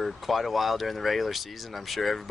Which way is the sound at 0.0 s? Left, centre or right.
Centre.